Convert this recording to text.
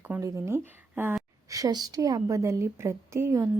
ಇಟ್ಕೊಂಡಿದ್ದೀನಿ. ಷಷ್ಠಿ ಹಬ್ಬದಲ್ಲಿ ಪ್ರತಿಯೊಂದು.